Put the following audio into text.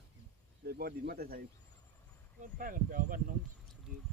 ได้บ่อดินมาแต่ไส เพิ่นพากันไปเอาบ้านน้องดี